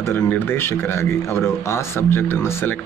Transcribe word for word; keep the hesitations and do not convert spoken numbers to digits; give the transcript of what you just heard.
ಅದರ ನಿರ್ದೇಶಕರಾಗಿ ಅವರು ಆ ಸಬ್ಜೆಕ್ಟನ್ನು ಸೆಲೆಕ್ಟ್.